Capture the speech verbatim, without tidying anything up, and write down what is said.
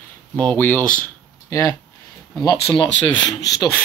More wheels, yeah, and lots and lots of stuff.